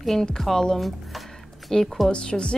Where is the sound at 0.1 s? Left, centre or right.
Centre.